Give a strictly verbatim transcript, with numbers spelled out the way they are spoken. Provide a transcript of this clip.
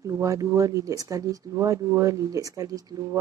Keluar dua, lilit sekali, keluar dua, lilit sekali, keluar.